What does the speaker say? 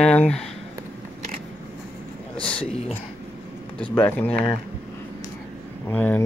And let's see, put this back in there. And